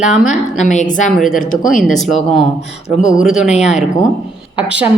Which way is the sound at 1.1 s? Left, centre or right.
Centre.